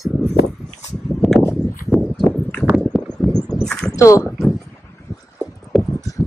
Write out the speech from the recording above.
Tuh.